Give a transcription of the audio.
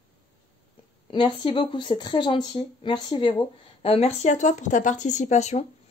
Merci beaucoup, c'est très gentil. Merci Véro. Merci à toi pour ta participation.